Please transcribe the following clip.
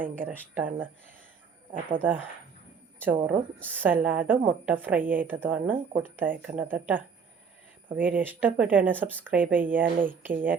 ഭയങ്കര ഇഷ്ടമാണ്. അപ്പോൾ അതാ ചോറും സലാഡും മുട്ട ഫ്രൈ ചെയ്തതുമാണ് കൊടുത്തയക്കണത് കേട്ടോ. അപ്പോൾ വീഡിയോ ഇഷ്ടപ്പെടുകയാണെങ്കിൽ സബ്സ്ക്രൈബ് ചെയ്യുക, ലൈക്ക് ചെയ്യുക.